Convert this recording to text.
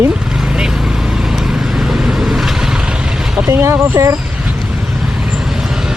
Pati nga ako, sir.